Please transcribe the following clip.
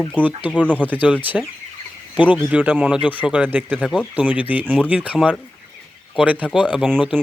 খুব গুরুত্বপূর্ণ হতে চলছে। পুরো ভিডিওটা মনোযোগ সহকারে দেখতে থাকো। তুমি যদি মুরগির খামার করে থাকো এবং নতুন।